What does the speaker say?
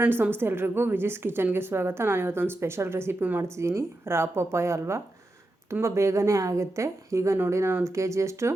Friends, ನಮಸ್ತೆ ಎಲ್ರಿಗೂ. ವಿಜಿಸ್ ಕಿಚನ್ಗೆ ಸ್ವಾಗತ. ನಾನು ಇವತ್ತೊಂದು ಸ್ಪೆಷಲ್ ರೆಸಿಪಿ ಮಾಡ್ತಿದ್ದೀನಿ. ರಾ ಪಪ್ಪಾಯ ಹಲ್ವಾ ತುಂಬ ಬೇಗನೆ ಆಗುತ್ತೆ. ಈಗ ನೋಡಿ, ನಾನು 1 ಕೆಜಿಯಷ್ಟು.